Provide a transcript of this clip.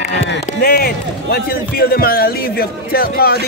Nate, once you feel the man, I leave you. Tell call the.